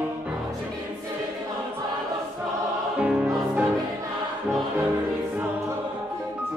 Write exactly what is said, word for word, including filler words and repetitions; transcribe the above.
A chicken sitting on a pile of straw was looking at whatever he saw.